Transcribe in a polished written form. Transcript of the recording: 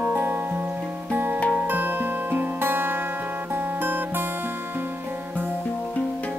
(no speech)